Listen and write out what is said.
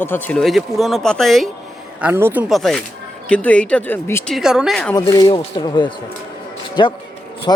কথা ছিল। এই যে পুরনো পাতা এই আর নতুন পাতা এই, কিন্তু এইটা বৃষ্টির কারণে আমাদের এই অবস্থাটা হয়েছে। যাক।